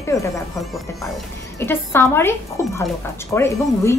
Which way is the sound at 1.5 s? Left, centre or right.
Centre.